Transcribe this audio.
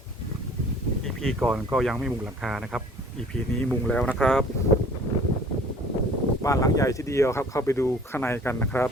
EP ก่อนก็ยังไม่มุงหลังคานะครับ EP นี้มุงแล้วนะครับ บ้านหลังใหญ่ทีเดียวครับ เข้าไปดูข้างในกันนะครับ